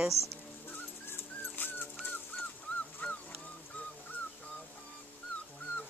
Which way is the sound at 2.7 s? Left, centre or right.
Left.